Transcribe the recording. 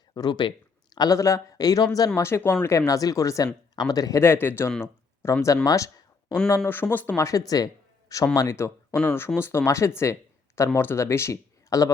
রূপে। আল্লাহ তাআলা এই রমজান মাসে কোরআনুল কারীম নাজিল করেছেন আমাদের হেদায়েতের জন্য। রমজান মাস অন্যান্য সমস্ত মাসের চেয়ে সম্মানিত, অন্যান্য সমস্ত মাসের চেয়ে তার মর্যাদা বেশি। আল্লাহ।